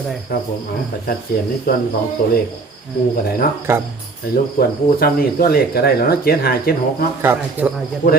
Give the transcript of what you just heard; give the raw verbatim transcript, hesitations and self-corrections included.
ได้ ครับผมเอาก็ชัดเจนในส่วนของตัวเลขปูก็ได้เนาะ ครับ ในรบกวนผู้ซ้ำนี่ตัวเลขก็ได้แล้วเนาะเจ็ดห้าเจ็ดหกเนาะ ครับ ห้าเจ็ดห้าเจ็ด ผู้ใด